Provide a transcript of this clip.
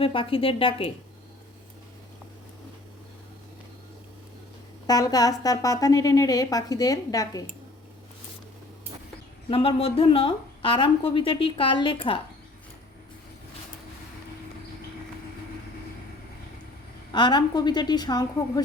পাখিদের ডাকে? তাল গাছ তার পাতা নেড়ে নেড়ে পাখিদের ডাকে। নম্বর মধ্যাহ্ন, আরাম কবিতাটি কার লেখা? আরাম কবিতাটি শঙ্খ।